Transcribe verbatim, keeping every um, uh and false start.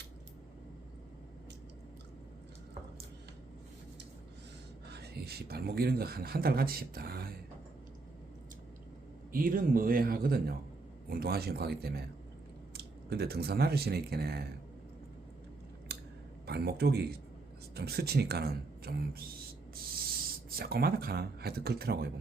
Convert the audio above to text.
이씨 발목 이런 거 한 한 달 같이 싶다. 일은 뭐해 하거든요. 운동화 신고 하기 때문에. 근데 등산화를 신으니까 발목 쪽이 좀 스치니까는 좀 새꼬마닥 하나? 하여튼 그렇더라고요.